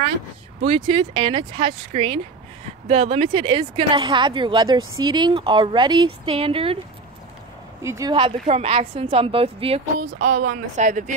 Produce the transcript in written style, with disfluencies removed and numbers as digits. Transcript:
Bluetooth, and a touchscreen. The Limited is going to have your leather seating already standard. You do have the chrome accents on both vehicles all along the side of the